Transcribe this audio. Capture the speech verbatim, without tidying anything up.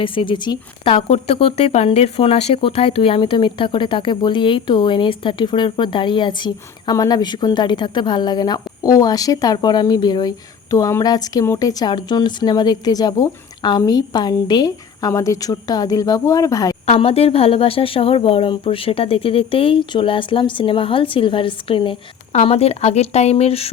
সেজেছি। তা করতে করতে পান্ডের ফোন আসে, কোথায় তুই? আমি তো মিথ্যা করে তাকে বলি, এই তো এনএইচ থার্টি ফোরের উপর দাঁড়িয়ে আছি। আমার না বেশিক্ষণ দাঁড়িয়ে থাকতে ভাল লাগে না। ও আসে, তারপর আমি বেরোই। তো আমরা আজকে মোটে চারজন সিনেমা দেখতে যাব, আমি, পান্ডে, আমাদের ছোট্ট আদিলবাবু আর ভাই। আমাদের ভালোবাসার শহর বহরমপুর, সেটা দেখতে দেখতেই চলে আসলাম cinema hall silver স্ক্রিনে। আমাদের আগের টাইমের।